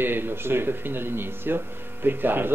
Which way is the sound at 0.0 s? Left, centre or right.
Right.